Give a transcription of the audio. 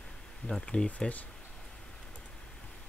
dot refresh.